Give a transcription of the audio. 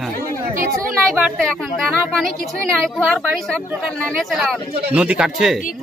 কিছু নাই বাড়তে এখন, দানা পানি কিছুই নাই, ঘর বাড়ি সব টোটাল নামে চলে গেল। নদী কাটছে?